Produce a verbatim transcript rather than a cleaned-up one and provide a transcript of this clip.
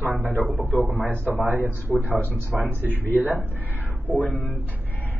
Bei der Oberbürgermeisterwahl jetzt zweitausendzwanzig wähle. Und